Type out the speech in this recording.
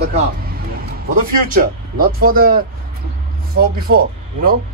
The car. For the future, not for before, you know?